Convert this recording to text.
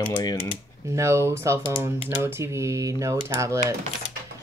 And no cell phones, no TV, no tablets.